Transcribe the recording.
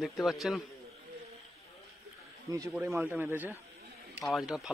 দেখতে পাচ্ছেন নিচু করে মালটা মেরেছে, আওয়াজটা।